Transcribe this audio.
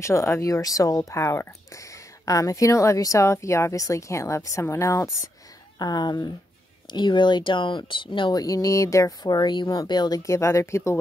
Of your soul power. If you don't love yourself, you obviously can't love someone else. You really don't know what you need, therefore you won't be able to give other people.